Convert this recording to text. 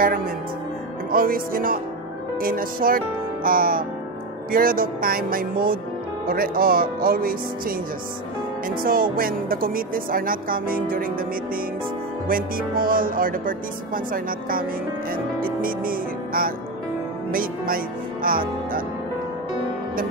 Environment. I'm always, in a short period of time, my mode always changes. And so when the committees are not coming during the meetings, when people or the participants are not coming, and it made me make my